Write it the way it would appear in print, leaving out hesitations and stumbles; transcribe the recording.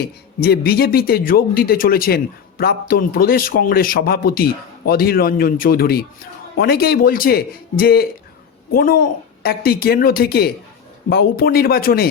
যে বিজেপিতে যোগ দিতে চলেছেন প্রাক্তন প্রদেশ কংগ্রেস সভাপতি অধীর রঞ্জন চৌধুরী। অনেকেই বলছে যে কোনো একটি কেন্দ্র থেকে বা উপনির্বাচনে।